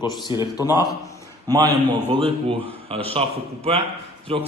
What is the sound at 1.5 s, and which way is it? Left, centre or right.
A man's voice, centre.